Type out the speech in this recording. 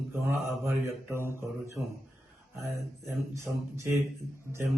ઘણો આભાર વ્યક્ત હું કરું છું. એમ જે જેમ.